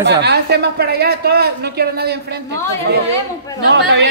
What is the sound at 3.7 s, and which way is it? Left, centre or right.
Speech, right.